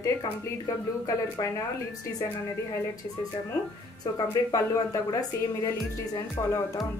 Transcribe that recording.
అయితే కంప్లీట్గా blue colour పైన లీవ్స్ డిజైన్ అనేది హైలైట్ చేసేసాము. సో కంప్లీట్ పళ్ళు అంతా కూడా సేమ్ ఇదే leaves design follow అవుతూ ఉంటుంది.